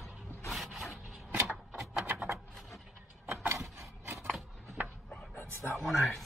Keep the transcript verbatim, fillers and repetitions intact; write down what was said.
Right, that's that one out.